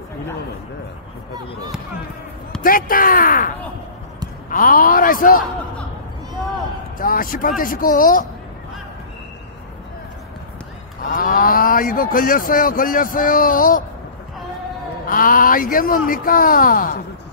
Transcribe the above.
운영하면 안 돼. 전파적으로. 됐다! 아, 나이스! 자, 18대 19. 아, 이거 걸렸어요, 걸렸어요. 아, 이게 뭡니까?